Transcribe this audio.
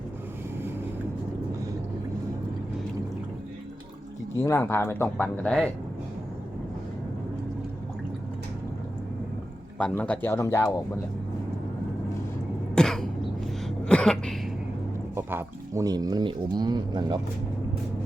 จริงๆ ล้างผ้าไม่ต้องปั่นก็ได้ ปั่นมันก็จะเอาน้ำยาออกหมดแหละ เพราะผ้าหมู่นี้มันไม่อมนั่นหรอก